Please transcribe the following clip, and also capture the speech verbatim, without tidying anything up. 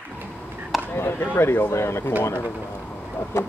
Get ready over there in the corner.